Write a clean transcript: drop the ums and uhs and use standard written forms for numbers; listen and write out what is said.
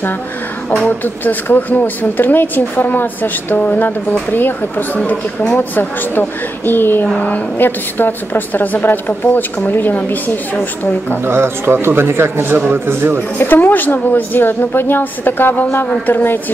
Вот тут сколыхнулась в интернете информация, что надо было приехать просто на таких эмоциях, что и эту ситуацию просто разобрать по полочкам и людям объяснить все, что и как. А что, оттуда никак нельзя было это сделать? Это можно было сделать, но поднялась такая волна в интернете.